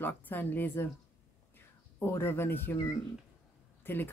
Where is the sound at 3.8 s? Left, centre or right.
Left.